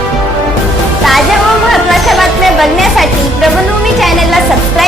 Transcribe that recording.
ताज्या व महत्त्वाच्या बातम्या बघण्यासाठी प्रबंधभूमी चॅनलला सबस्क्राईब.